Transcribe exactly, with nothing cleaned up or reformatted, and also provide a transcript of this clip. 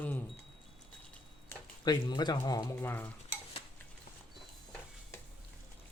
กลิ่นมันก็จะหอมออกมา